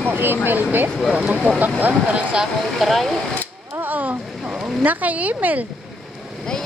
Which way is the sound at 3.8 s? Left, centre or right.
Right.